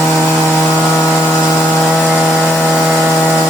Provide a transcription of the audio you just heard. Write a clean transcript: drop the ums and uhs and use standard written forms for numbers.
(no speech)